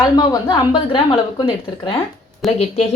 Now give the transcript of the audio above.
பால் மாவு வந்து 50 கிராம் அளவுக்கு வந்து எடுத்துருக்கிறேன். நல்லா கெட்டியாகி.